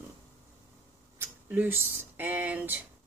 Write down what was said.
loose and